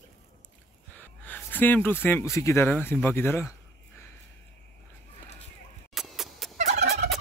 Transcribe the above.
Same to same उसी की तरह, सिम्बा की तरह।